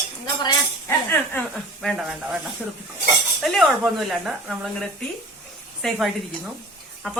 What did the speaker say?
എന്താ പറയാ? വേണ്ട വേണ്ട വേണ്ട, നിർത്തിക്കോ. വലിയ കുഴപ്പമൊന്നുമില്ലാണ്ട് നമ്മളിങ്ങോട്ട് എത്തി സേഫായിട്ടിരിക്കുന്നു. അപ്പൊ.